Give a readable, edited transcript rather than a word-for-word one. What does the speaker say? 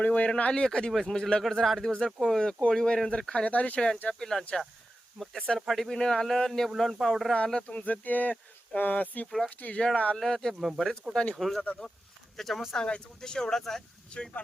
वैरण आली एखादी वेळेस, म्हणजे लगड जर 8 दिवस जर कोळी वैरण जर खाण्यात आली शेळ्यांच्या पिल्लांच्या, मग ते सल्फाडिबिन आलं, नेबलॉन पावडर आलं, तुमचं ते सीफ्लॉक्स टीजड आलं, ते बरेच कुठाने होऊन जातात हो. त्याच्यामुळे सांगायचा उद्देश एवढाच आहे, शेळी.